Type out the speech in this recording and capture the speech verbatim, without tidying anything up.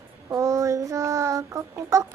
어, 여기서 꺾고 꺾고.